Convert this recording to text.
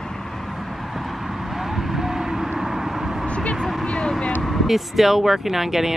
She gets Sophia a He's still working on getting